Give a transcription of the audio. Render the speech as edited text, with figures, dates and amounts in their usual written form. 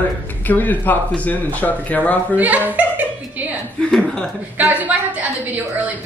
Can we just pop this in and shut the camera off for a second? We can. Guys, we might have to end the video early.